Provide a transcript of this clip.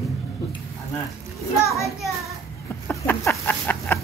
Panas. Ya aja.